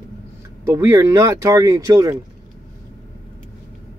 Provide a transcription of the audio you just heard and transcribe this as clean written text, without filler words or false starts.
But we are not targeting children.